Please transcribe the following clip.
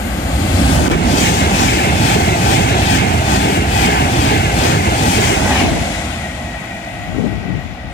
(no speech)